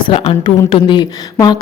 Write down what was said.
అంటూ ఉంటుంది. మా.